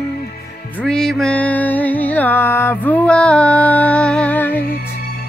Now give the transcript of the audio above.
Dreaming of a white.